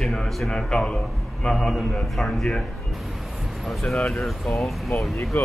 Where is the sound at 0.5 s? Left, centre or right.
Centre.